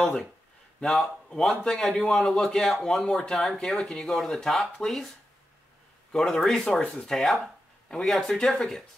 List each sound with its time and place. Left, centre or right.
0.0 s speech: centre
4.1 s speech: centre
6.1 s speech: centre
6.8 s speech: left
7.1 s speech: centre